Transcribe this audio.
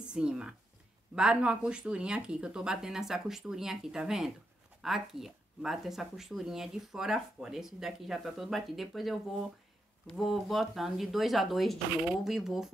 Cima. Bate uma costurinha aqui, que eu tô batendo essa costurinha aqui, tá vendo? Aqui, ó. Bate essa costurinha de fora a fora. Esse daqui já tá todo batido. Depois eu vou botando de 2 a 2 de novo e vou.